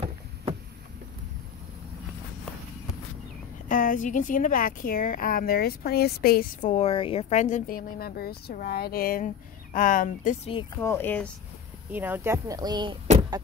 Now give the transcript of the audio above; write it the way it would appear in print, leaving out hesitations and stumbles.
As you can see in the back here, there is plenty of space for your friends and family members to ride in. This vehicle is, definitely a